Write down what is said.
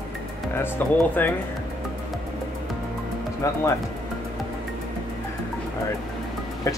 That's the whole thing. There's nothing left. All right. Catch